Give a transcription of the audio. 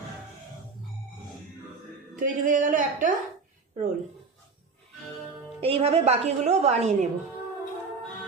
তৈরি হয়ে গেল একটা রোল। এইভাবে বাকিগুলো বানিয়ে নেব।